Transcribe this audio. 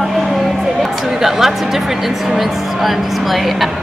So we've got lots of different instruments on display.